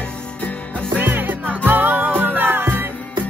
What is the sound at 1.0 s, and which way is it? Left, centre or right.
Music, right.